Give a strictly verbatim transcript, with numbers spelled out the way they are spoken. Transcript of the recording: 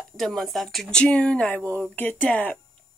The month after June, I will get that.